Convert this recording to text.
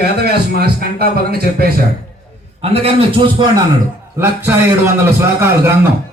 వేదవ్యాస మహర్షి కంఠాపదంగా చెప్పేశాడు. అందుకని మీరు చూసుకోండి అన్నాడు. 1,00,700 శ్లోకాలు గ్రంథం.